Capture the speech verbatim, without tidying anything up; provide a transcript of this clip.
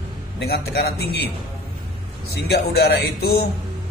Dengan tekanan tinggi, sehingga udara itu.